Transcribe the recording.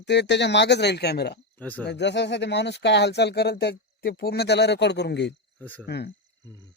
ते त्याच्या मागच राहील कॅमेरा. असं. म्हणजे जसं जसं ते माणूस काय हालचाल करेल ते पूर्ण त्याला रेकॉर्ड करून घेईल. असं. हम्म. हम्म.